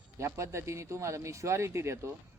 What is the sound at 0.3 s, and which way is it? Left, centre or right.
Speech, right.